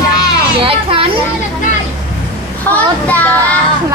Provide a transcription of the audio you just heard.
Yeah, can put the.